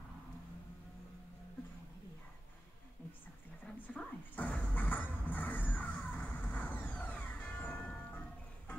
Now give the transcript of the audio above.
Okay, maybe some of the evidence survived.